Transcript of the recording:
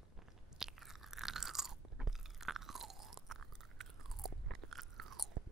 (no speech)